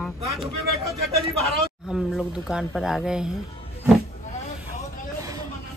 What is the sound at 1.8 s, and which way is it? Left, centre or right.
Speech, centre.